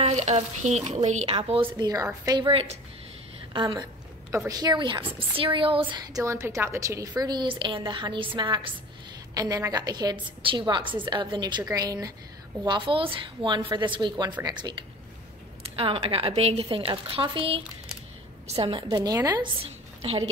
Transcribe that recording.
Bag of pink lady apples. These are our favorite. Over here we have some cereals. Dylan picked out the Tutti Fruities and the Honey Smacks. And then I got the kids 2 boxes of the Nutri-Grain waffles, one for this week, one for next week. I got a big thing of coffee, some bananas. I had to